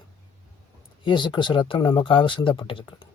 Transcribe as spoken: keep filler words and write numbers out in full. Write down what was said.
இயேசு கிறிஸ்து ரத்தம் நமக்காக சிந்தப்பட்டிருக்கிறது.